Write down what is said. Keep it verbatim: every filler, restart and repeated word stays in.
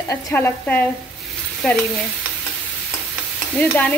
अच्छा लगता है करी में। मुझे दाने।